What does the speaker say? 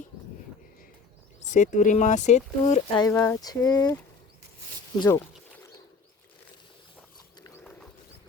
સેતુરીમાં સેતુર આવ્યા છે. જો.